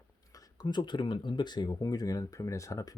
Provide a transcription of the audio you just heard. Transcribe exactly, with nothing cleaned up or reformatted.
금속 토륨은 은백색이고 공기 중에는 표면에 산화.